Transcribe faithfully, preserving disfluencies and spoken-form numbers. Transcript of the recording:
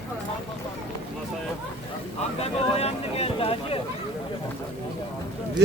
Antep'e o yanlı geldi hacı.